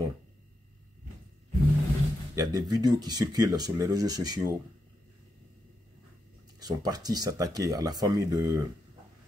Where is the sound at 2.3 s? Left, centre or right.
Centre.